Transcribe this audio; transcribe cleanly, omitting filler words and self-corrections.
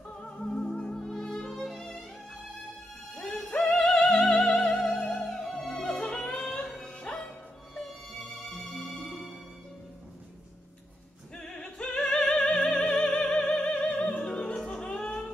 Peut-être.